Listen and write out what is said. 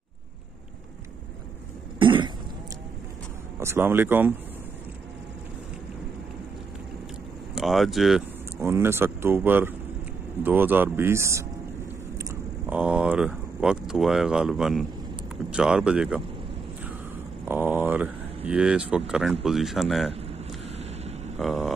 अस्सलाम वालेकुम। आज 19 अक्टूबर 2020 और वक्त हुआ है ग़ालिबन 4 बजे का, और ये इस वक्त करंट पोजीशन है।